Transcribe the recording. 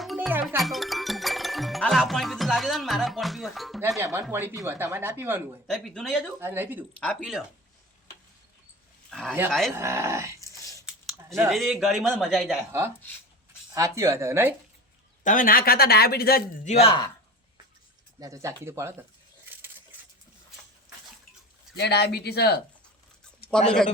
હું નહીં આવી ખાતો. હાલ આ પાણી પીધું લાગે છે ને, મારા પાણી પીવું. ના, મહેમાન પાણી પીવા, તમારે ના પીવાનું હોય. તમે પીધું નહીં હજુ? આ નહીં પીધું. હા, પી લો. હા, સાહેબ. ધીરે ધીરે ગળીમાં તો મજા આવી જાય. હા, સાચી વાત હે, નહીં? તમે ના ખાતા ડાયાબિટીસ જ જીવા. ના તો ચાખી તો પડે તો. લે, ડાયાબિટીસ. પાણી.